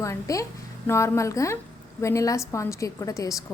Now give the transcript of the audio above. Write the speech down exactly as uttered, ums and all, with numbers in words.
అంటే నార్మల్గా vanilla sponge cake కూడా చేసుకోవచ్చు.